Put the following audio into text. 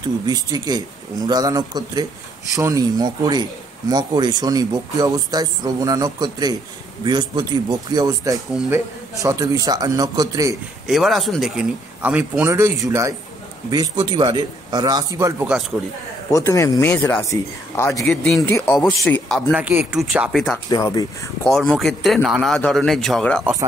বৃশ্চিকে অনুরাধা নক্ষত্রে, শনি মকরে শনি বক্রী অবস্থায় শ্রবণা নক্ষত্রে, বৃহস্পতি বক্রী অবস্থায় কুম্ভে শতভিষা নক্ষত্রে। এবার আসুন দেখে নিই আমি 15ই জুলাই বৃহস্পতিবারের রাশিফল প্রকাশ করি। প্রথমে মেষ রাশি। আজকের দিনটি অবশ্যই আপনাকে একটু চাপে থাকতে হবে। কর্মক্ষেত্রে নানা ধরনের ঝগড়া অশান্তি।